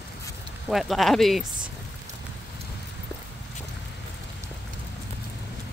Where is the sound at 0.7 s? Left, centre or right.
Centre.